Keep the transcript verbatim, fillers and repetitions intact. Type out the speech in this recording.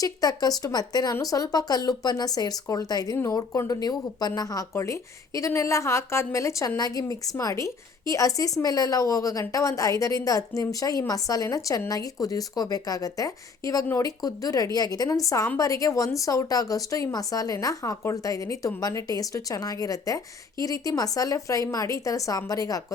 ರುಚಿಗೆ ತಕ್ಕಷ್ಟು ಮತ್ತೆ ನಾನು ಸ್ವಲ್ಪ ಕಲ್ಲುಪ್ಪನ್ನು ಸೇರಿಸ್ಕೊಳ್ತಾ ಇದ್ದೀನಿ. ನೋಡಿಕೊಂಡು ನೀವು ಉಪ್ಪನ್ನು ಹಾಕ್ಕೊಳ್ಳಿ. ಇದನ್ನೆಲ್ಲ ಹಾಕಾದ್ಮೇಲೆ ಚೆನ್ನಾಗಿ ಮಿಕ್ಸ್ ಮಾಡಿ ಈ ಹಸಿ ಸ್ಮೆಲ್ಲೆಲ್ಲ ಹೋಗೋ ಗಂಟ ಒಂದು ಐದರಿಂದ ಹತ್ತು ನಿಮಿಷ ಈ ಮಸಾಲೆನ ಚೆನ್ನಾಗಿ ಕುದಿಸ್ಕೋಬೇಕಾಗತ್ತೆ. ಇವಾಗ ನೋಡಿ, ಕುದ್ದು ರೆಡಿಯಾಗಿದೆ. ನಾನು ಸಾಂಬಾರಿಗೆ ಒಂದು ಸೌಟ್ ಆಗೋಷ್ಟು ಈ ಮಸಾಲೆನ ಹಾಕ್ಕೊಳ್ತಾ ಇದ್ದೀನಿ. ತುಂಬಾ ಟೇಸ್ಟು ಚೆನ್ನಾಗಿರುತ್ತೆ. ಈ ರೀತಿ ಮಸಾಲೆ ಫ್ರೈ ಮಾಡಿ ಈ ಥರ ಸಾಂಬಾರಿಗೆ ಹಾಕೋ.